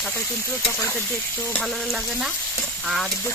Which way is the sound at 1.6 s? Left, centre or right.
Centre.